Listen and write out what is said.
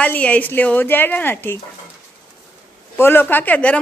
लिया इसलिए हो जाएगा ना ठीक। पोलो खा के गरम।